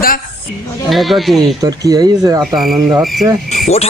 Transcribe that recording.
কতি তোর কি হয়েছে, এত আনন্দ হচ্ছে? ও।